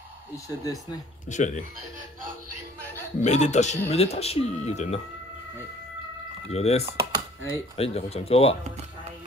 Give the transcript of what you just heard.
一緒ですね。一緒やね。めでたしめでたし言うてんな。はい。以上です。はい。はい、じゃあこちゃん今日は。